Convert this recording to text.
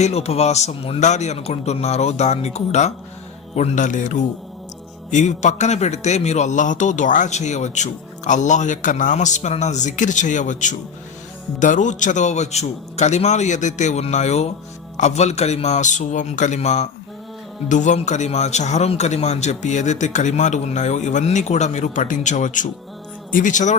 ఉపవాసం ఉండాలి అనుకుంటున్నారో దాన్ని కూడా ఉండలేరు. ఇవి పక్కన పెడితే మీరు అల్లాహ్తో దుఆ చేయవచ్చు, అల్లాహ్ యొక్క నామస్మరణ జికిర్ చేయవచ్చు, దరూద్ చదవవచ్చు. కలిమాలు ఏదైతే ఉన్నాయో అవ్వల్ కలిమా, సువం కలిమా, దువ్వం కలిమా, చహరం కలిమా అని చెప్పి ఏదైతే కలిమాలు ఉన్నాయో ఇవన్నీ కూడా మీరు పఠించవచ్చు. ఇవి చదవడం.